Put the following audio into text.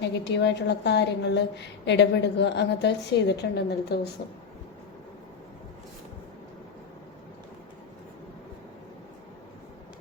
നെഗറ്റീവായിട്ടുള്ള കാര്യങ്ങളിൽ ഇടപെടുക, അങ്ങനത്തെ ചെയ്തിട്ടുണ്ട് ഇന്നലത്തെ ദിവസം.